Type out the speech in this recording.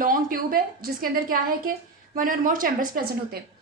Long tube है जिसके अंदर क्या है कि वन और मोर चैम्बर्स प्रेजेंट होते हैं।